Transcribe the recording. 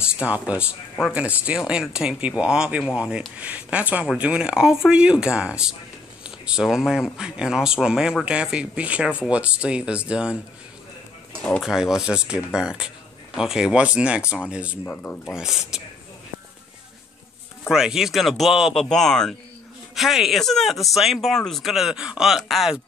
Stop us. We're gonna still entertain people all they want it. That's why we're doing it all for you guys. So remember, and also remember, Daffy, be careful what Steve has done. Okay, let's just get back. Okay, what's next on his murder list? Great, he's gonna blow up a barn. Hey, isn't that the same barn who's gonna, as